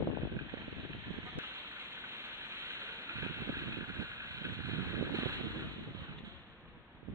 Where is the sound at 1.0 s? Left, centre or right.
Right.